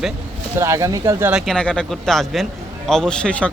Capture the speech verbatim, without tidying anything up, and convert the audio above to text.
তাছাড়া আগামীকাল যারা কেনাকাটা করতে আসবেন অবশ্যই সকাল।